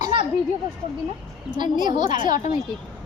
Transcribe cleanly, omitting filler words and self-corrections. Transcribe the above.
না, video post করবি না, এমনি হচ্ছে অটোমেটিক।